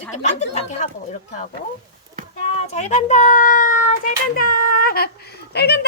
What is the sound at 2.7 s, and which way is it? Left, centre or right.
A child's voice, centre.